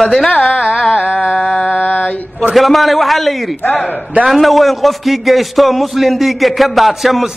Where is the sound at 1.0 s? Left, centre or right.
Left.